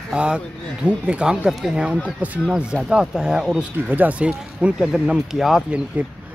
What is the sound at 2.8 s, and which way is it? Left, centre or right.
Speech, centre.